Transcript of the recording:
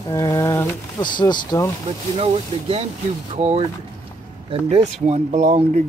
And the system. But you know what? The GameCube cord and this one belong